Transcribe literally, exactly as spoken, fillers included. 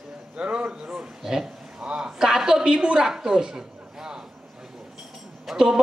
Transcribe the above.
જરૂર જરૂર. હે, કાં તો બીબુ રાખતો હશે. તો.